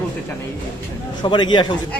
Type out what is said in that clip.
সবার এগিয়ে আসা উচিত।